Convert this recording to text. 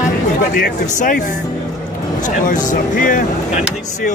We've got the ActiveSafe, which closes up here.